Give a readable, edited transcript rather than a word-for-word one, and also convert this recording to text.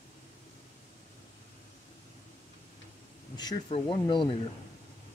And shoot for 1 millimeter.